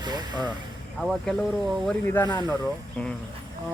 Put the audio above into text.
ಆವಾಗ ಕೆಲವರು ಓರಿ ನಿಧಾನ ಅನ್ನೋರು.